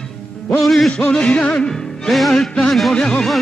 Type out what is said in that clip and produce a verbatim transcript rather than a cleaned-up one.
Por eso no dirán que al tango le hago mal.